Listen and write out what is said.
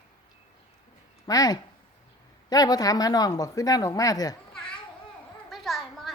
ไม่ ยายบ่ถามหาน้องบ่คือนั่นออกมาเถอะ ไม่ใช่ไม่